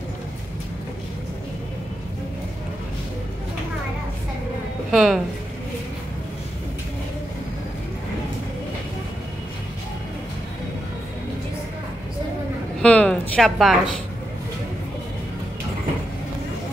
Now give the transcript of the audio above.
तुम्हारा सर्वनाम। जिसका सर्वनाम। शाबाश।